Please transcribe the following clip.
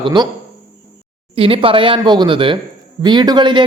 ഇനി പറയാൻ പോകുന്നത് വീടുകളിലെ.